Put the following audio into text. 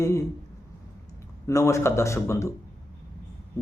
নমস্কার দর্শক বন্ধু।